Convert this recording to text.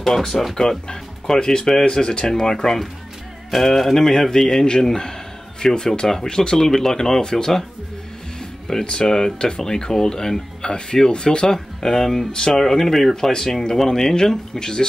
Box, I've got quite a few spares. There's a 10 micron. And then we have the engine fuel filter, which looks a little bit like an oil filter, but it's definitely called a fuel filter. So I'm going to be replacing the one on the engine, which is this